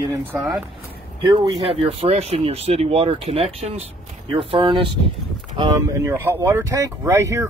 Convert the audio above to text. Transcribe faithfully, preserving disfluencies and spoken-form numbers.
Get inside. Here we have your fresh and your city water connections, your furnace, um, and your hot water tank right here.